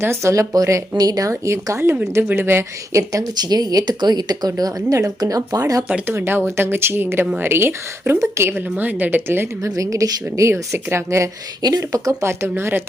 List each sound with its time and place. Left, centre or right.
0.0 s a woman's voice: right
3.3 s speech: right
6.1 s a woman's voice: right
9.6 s speech: right
10.5 s speech: right
11.6 s speech: right
12.2 s speech: right